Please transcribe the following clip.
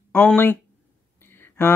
only.